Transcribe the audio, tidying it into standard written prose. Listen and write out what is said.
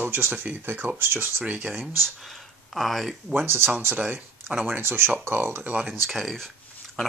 So just a few pickups, just 3 games. I went to town today and I went into a shop called Eladin's Cave and I